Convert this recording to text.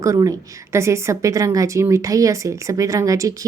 करू नये. तसेच सफेद रंगाची मिठाई असेल, सफेद रंगाची खीर.